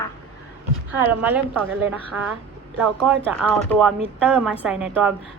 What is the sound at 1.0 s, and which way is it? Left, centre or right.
Speech, centre.